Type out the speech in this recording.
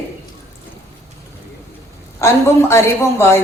அன்பும் அறிவும் வாய்.